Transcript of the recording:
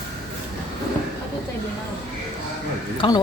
เขาดูใจดีมาก ของหนู